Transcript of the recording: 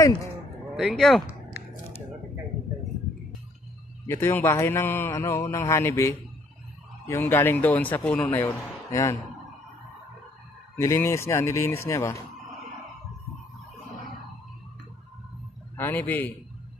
Thank you. Ito yung bahay ng ano, ng honeybee. Yung galing doon sa puno na yon. Ayan. Nilinis niya ba? Honeybee.